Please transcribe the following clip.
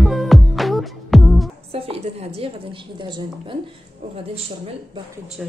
صافي، إذا هذه غادي نحيدها جانبا وغادي نشرمل باقي الدجاج.